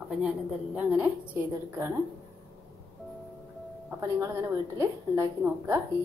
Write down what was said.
അപ്പം ഞാനിതെല്ലാം അങ്ങനെ ചെയ്തെടുക്കുകയാണ്. അപ്പം നിങ്ങളിങ്ങനെ വീട്ടിൽ ഉണ്ടാക്കി നോക്കുക.